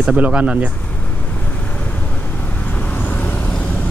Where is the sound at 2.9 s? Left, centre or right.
Left.